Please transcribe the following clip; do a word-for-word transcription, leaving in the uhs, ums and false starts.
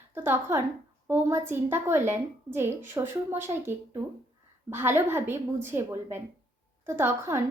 তো তখন বৌমা চিন্তা করলেন যে শ্বশুরমশাইকে একটু ভালোভাবে বুঝিয়ে বলবেন। তো তখন।